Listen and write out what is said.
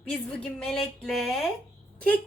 Biz bugün Melek'le kek